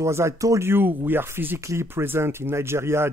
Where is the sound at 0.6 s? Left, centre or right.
Right.